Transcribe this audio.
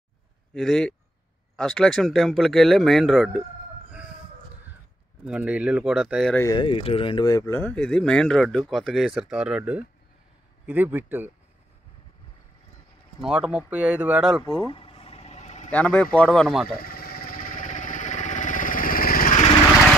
ఇది అష్టలక్ష్మి టెంపుల్కి వెళ్ళే మెయిన్ రోడ్డు. ఇదిగోండి ఇల్లులు కూడా తయారయ్యాయి ఇటు రెండు వైపులా. ఇది మెయిన్ రోడ్డు, కొత్తగా వేసారు తారు రోడ్డు. ఇది బిట్టు 135 వెడల్పు, 80 పొడవు అనమాట.